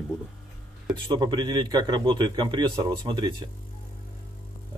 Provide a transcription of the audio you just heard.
Буду. Чтобы определить, как работает компрессор, вот смотрите.